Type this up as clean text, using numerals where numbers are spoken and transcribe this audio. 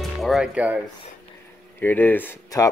All right, guys, here it is, top